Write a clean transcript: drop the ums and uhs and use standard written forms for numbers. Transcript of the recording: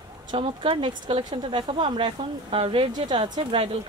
চমৎকার। নেক্সট কালেকশনটা দেখাবো আমরা এখন। রেড যেটা আছে ব্রাইডাল।